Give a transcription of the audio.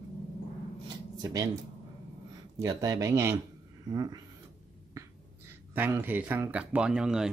Spin GT 7000. Xăng thì xăng carbon nha mọi người.